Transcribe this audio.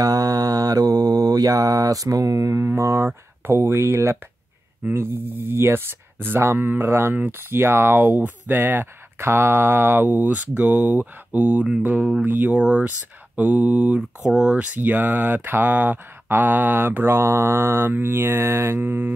Yado Yasmomar Poilep Nies Zamran Kiauthe Kaus go Unbliors Od Course Yata Abram.